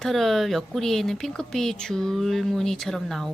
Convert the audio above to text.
레터럴 옆구리에는 핑크빛 줄무늬처럼 나오고.